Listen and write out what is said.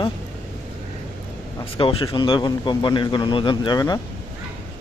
আজকে অবশ্য সুন্দরবন কোম্পানির কোনো নৌযান যাবে না।